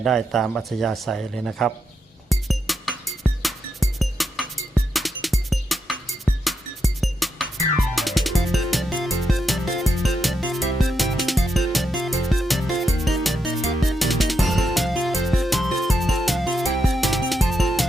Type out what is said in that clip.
ได้ตามอัธยาศัยเลยนะครับ